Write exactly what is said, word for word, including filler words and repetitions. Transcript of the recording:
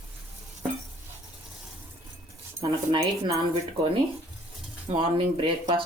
మనకు నైట్ నానబెట్టుకొని morning breakfast.